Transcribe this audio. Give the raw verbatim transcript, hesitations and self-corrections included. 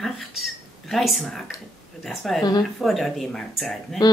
Acht Reichsmark. Das war ja mhm. vor der D-Mark-Zeit, ne?